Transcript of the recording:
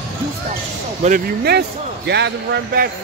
But if you miss, guys will run back.